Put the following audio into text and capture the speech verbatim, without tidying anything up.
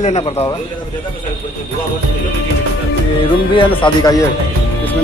लेना पड़ता होगा। ये रूम भी है ना शादी का, ये इसमें।